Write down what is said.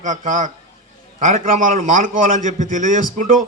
కార్యక్రమాలను మానుకోవాలని చెప్పి తెలియజేసుకుంటూ.